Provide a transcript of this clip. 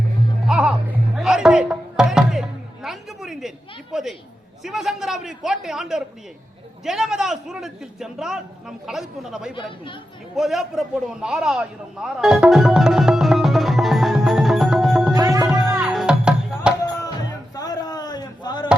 ஆஹா, அறிந்தேன், தெரிந்தேன், நன்கு புரிந்தேன். இப்போதே சிவசங்கராபுரி கோட்டை ஆண்டவர்படியை ஜெயமதா சூரணத்தில் சென்றால் நம் கழகத்துணர வைபிறக்கும். இப்போதே புறப்படுவோம். நாராயணம் நாராயணம். சாராயம் சாராயம் சாராயம்.